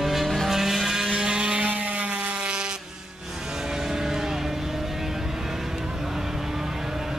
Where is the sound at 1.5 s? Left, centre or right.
Right.